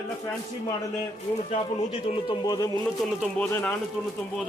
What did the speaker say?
எல்லாம் fancy model. மூணு top 199, 399, 499.